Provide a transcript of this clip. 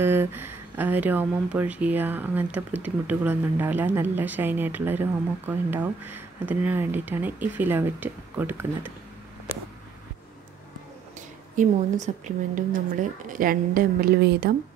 രോമം പൊഴിയുക അങ്ങനത്തെ ബുദ്ധിമുട്ടുകളൊന്നും ഉണ്ടാവില്ല. നല്ല ഷൈനി ആയിട്ടുള്ള രോമമൊക്കെ ഉണ്ടാവും. അതിന് വേണ്ടിയിട്ടാണ് ഈ ഫിലോവെറ്റ് കൊടുക്കുന്നത്. ഈ 3 സപ്ലിമെൻറ്റും നമ്മൾ 2 ml വീതം.